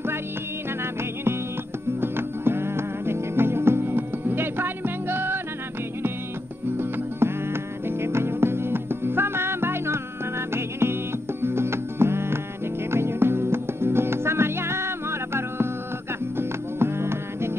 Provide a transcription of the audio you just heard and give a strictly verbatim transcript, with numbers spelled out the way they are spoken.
Bari nana beñuni Ndey Faali Mengo nana beñuni Fama Mbay noon nana beñuni Samaria mola baroga.